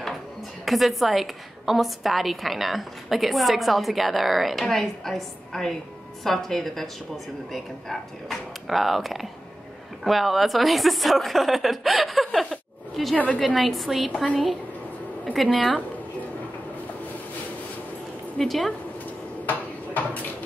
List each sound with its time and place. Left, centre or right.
0.7 s a woman's voice: centre
13.1 s a woman's voice: centre
13.6 s a woman's voice: centre
15.3 s a woman's voice: centre
18.4 s a woman's voice: centre
19.4 s dishes: left